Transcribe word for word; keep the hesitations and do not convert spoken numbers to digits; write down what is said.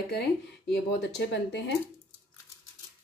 करें, ये बहुत अच्छे बनते हैं।